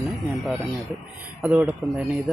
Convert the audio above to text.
ഞാൻ പറഞ്ഞത്. അതോടൊപ്പം തന്നെ ഇത്.